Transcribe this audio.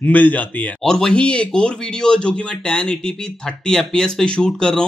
मिल जाती है। और वहीं एक और वीडियो जो कि मैं 1080p 30 FPS पे शूट कर रहा हूं।